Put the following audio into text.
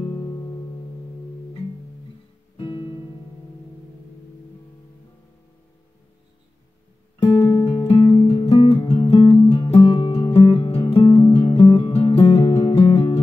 (no speech)